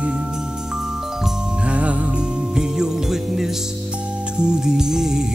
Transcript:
I'll be your witness to the end.